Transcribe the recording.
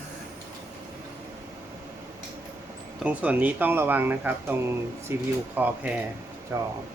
ตรงส่วนนี้ต้องระวังนะครับ ตรง CPU core pair จอ